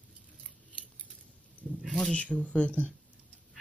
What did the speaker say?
Бумажечка какая-то.